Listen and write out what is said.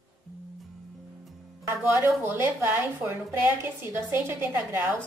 Agora eu vou levar em forno pré-aquecido a 180 graus.